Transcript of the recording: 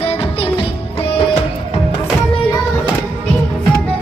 വിത്ത് സമലോകത്തിൻ.